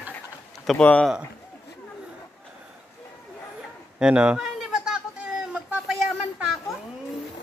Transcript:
Ito po. Ayan o. Hindi matakot eh, magpapayaman pa ako.